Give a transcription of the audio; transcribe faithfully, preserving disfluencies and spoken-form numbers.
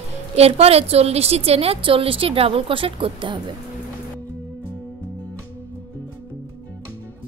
এরপরে চল্লিশটি চেনে চল্লিশটি ডাবল ক্রোশেট করতে হবে।